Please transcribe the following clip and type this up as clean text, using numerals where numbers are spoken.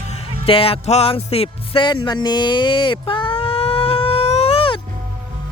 แจกทอง10 เส้นวันนี้ป๊าด